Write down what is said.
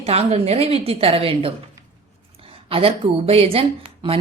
தாங்கள் நிறைவேற்றி தர வேண்டும். அதற்கு உபயஜன்,